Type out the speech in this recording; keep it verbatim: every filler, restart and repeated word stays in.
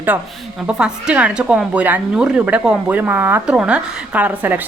കേട്ടോ. അപ്പോൾ ഫസ്റ്റ് കാണിച്ച കോംബോയിൽ, അഞ്ഞൂറ് രൂപയുടെ കോംബോയിൽ മാത്രമാണ് കളർ സെലക്ഷൻ.